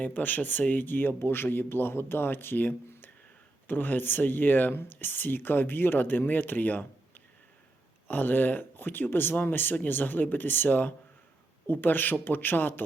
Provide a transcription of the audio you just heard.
Найперше, це є дія Божої благодаті. Друге, це є стійка віра Димитрія. Але хотів би з вами сьогодні заглибитися у першопочаток.